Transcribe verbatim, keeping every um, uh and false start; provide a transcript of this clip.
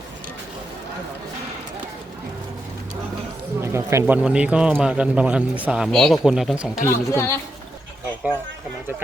นะครับแฟนบอลวันนี้ก็มากันประมาณ สามร้อย กว่าคนนะทั้งสองทีมนะทุกคน เราก็กำลังจะ